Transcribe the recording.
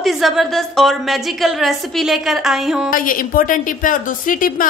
ही ज़बरदस्त और magical recipe लेकर आई हूँ। ये इंपॉर्टेंट टिप है। और दूसरी टिप मैं